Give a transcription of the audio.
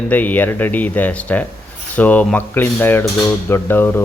2 ಅಡಿ ಇದೆ ಅಷ್ಟೇ. ಸೊ ಮಕ್ಕಳಿಂದ ಹಿಡಿದು ದೊಡ್ಡವರು.